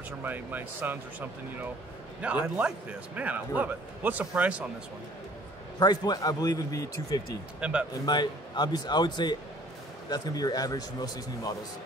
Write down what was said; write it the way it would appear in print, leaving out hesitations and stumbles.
Or my sons or something, you know. No, I like this. Man, I love it. What's the price on this one? Price point, I believe it'd be $250. And about And my, obviously, I would say that's going to be your average for most of these new models.